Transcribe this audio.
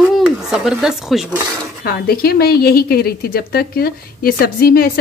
ज़बरदस्त खुशबू। हाँ देखिए, मैं यही कह रही थी, जब तक ये सब्ज़ी में ऐसा।